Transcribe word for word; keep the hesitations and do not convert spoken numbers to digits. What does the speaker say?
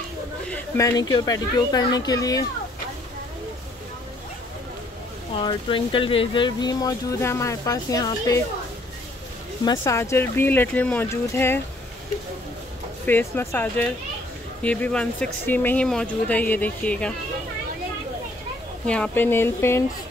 Manicure pedicure करने के लिए। और ट्विंकल रेजर भी मौजूद है हमारे पास यहाँ पे। मसाजर भी लिटिल मौजूद है, फेस मसाजर, ये भी वन सिक्सटी में ही मौजूद है। ये देखिएगा यहाँ पे नेल पेंट्स।